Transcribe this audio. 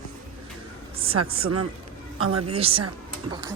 Saksının alabilirsem bakın.